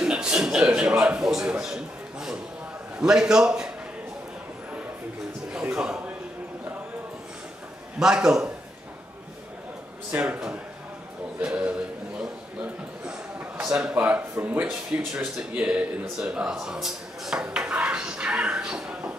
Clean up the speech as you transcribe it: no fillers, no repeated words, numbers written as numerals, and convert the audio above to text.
Serves you right. What was the question? Laycock. O'Connor. Michael. Sarah Connor. A little bit early. Anyone else? No. Sent back from which futuristic year in the Terminator?